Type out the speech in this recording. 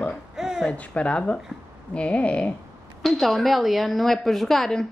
Sai disparada. É. Então, Amélia, não é para jogar.